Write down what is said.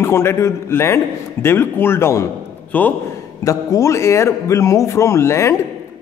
Contact with land, they will cool down. So the cool air will move from land.